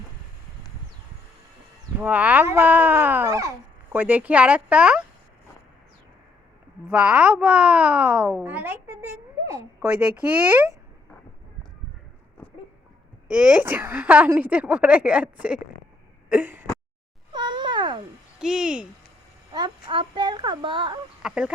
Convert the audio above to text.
বাবা, কই দেখি আর একটা। বাবা, আরেকটা দেখবে? কই দেখি। এই যা, নিচে পড়ে গেছে। মাম্মা। কি? আপেল খাবো। আপেল।